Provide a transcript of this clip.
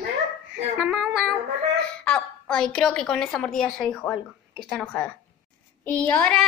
Mamá, mau. Ah, ay, creo que con esa mordida ya dijo algo, que está enojada. Y ahora.